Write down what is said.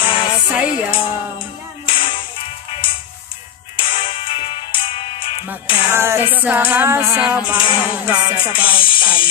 Saya. Makakasama hanggang sa pagtanda.